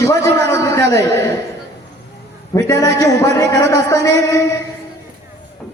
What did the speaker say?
शिवाजी महाराज विद्यालयाची उभारणी करत असताना.